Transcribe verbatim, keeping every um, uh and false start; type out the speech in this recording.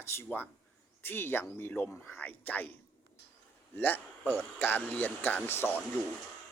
ชีวะ ที่ยังมีลมหายใจ และเปิดการเรียนการสอนอยู่